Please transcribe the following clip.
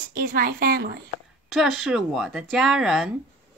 Is my family. 这是我的家人。